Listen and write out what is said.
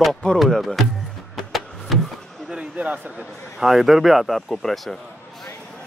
Proper हो जाता है। इधर इधर असर करता है। हाँ, इधर भी आता है आपको प्रेशर।